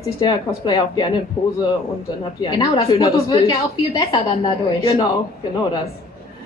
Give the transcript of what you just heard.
Sich der Cosplayer auch gerne in Pose und dann habt ihr ein Genau, das Foto wird Bild. Ja auch viel besser dann dadurch. Genau, genau das.